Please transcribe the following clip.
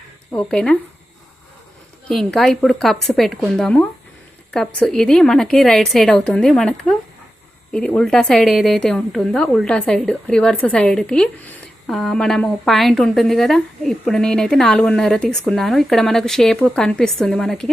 ఓకేనా? ఇంకా ఇప్పుడు కప్స్ పెట్టుకుందాము. కప్స్ ఇది మనకి రైట్ సైడ్ అవుతుంది. మనకు ఇది ఉల్టా సైడ్ ఏదైతే ఉంటుందో ఉల్టా సైడ్ రివర్స్ సైడ్కి మనము పాయింట్ ఉంటుంది కదా. ఇప్పుడు నేనైతే 4.5 తీసుకున్నాను. ఇక్కడ మనకు షేప్ కనిపిస్తుంది మనకి.